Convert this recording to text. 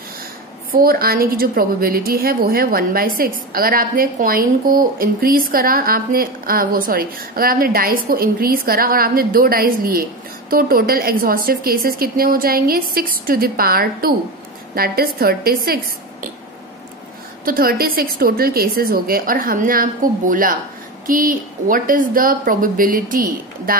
4 आने की जो प्रोबेबिलिटी है वो है 1/6। अगर आपने कॉइन को इंक्रीज करा, आपने वो सॉरी अगर आपने डाइस को इंक्रीज करा और आपने दो डाइस लिए तो total exhaustive cases कितने हो जाएंगे? 6 to the power 2, that is 36। तो 36 टोटल केसेस हो गए और हमने आपको बोला कि what is the probability.